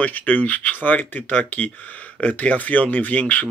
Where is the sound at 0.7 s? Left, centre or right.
Left.